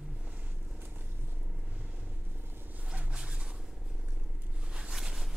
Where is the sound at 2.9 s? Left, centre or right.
Centre.